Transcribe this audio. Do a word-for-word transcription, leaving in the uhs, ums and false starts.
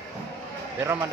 Pero man.